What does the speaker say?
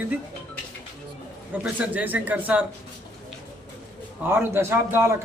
Professor Jayashankar sir 6 దశాబ్దాల.